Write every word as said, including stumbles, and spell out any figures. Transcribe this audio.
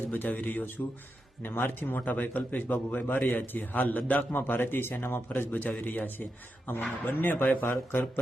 બજાવી રહ્યો છું અને મારથી મોટા ભાઈ કલ્પેશ બાબુભાઈ બારૈયા, જે હાલ લદ્દાખમાં ભારતીય સેનામાં ફરજ બજાવી રહ્યા છે. આમ અમે બંને ભાઈ ઘર.